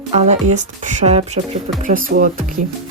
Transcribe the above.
Ale jest prze, prze, prze, prze, przesłodki.